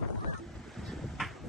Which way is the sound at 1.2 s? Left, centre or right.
Centre.